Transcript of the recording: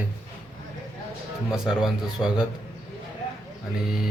तुम्हा सर्वांचं स्वागत आणि.